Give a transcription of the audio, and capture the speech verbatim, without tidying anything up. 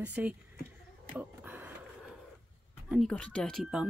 See, oh, and you got a dirty bum.